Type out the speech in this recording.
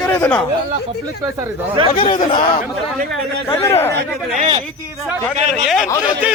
ಇದನ್ನ. Public place sir ಇದು. ತೆಗೀರಿ ಇದನ್ನ. ತೆಗೀರಿ. ಏನ್ ಪ್ರೀತಿ?